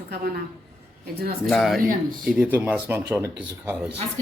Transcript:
খাবো না, এর জন্য আজকে না, নিরামিষ। ঈদে তো মাছ মাংস অনেক কিছু খাওয়া হয়েছে। আজকে।